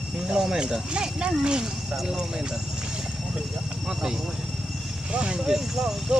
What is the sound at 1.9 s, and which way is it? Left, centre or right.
Speech, centre.